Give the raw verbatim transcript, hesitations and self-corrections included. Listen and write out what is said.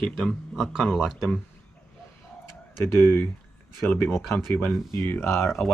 Keep them. I kind of like them. They do feel a bit more comfy when you are away.